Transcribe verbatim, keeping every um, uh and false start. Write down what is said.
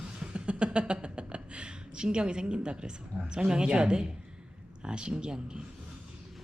신경이 생긴다 그래서 아, 신기한 설명해줘야 돼? 게. 아, 신기한 게.